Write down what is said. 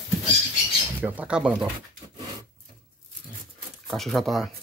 Aqui, ó, tá acabando, ó. O cachorro já tá.